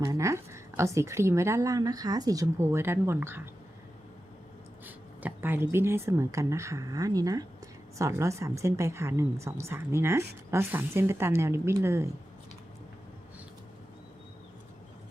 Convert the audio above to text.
มานะ เอาสีครีมไว้ด้านล่างนะคะ สีชมพูไว้ด้านบนค่ะ จับปลายริบบิ้นให้เสมอกันนะคะ นี่นะ สอดลอด3เส้นไปค่ะ1 2 3นี่นะลอด3เส้นไปตามแนวริบบิ้นเลย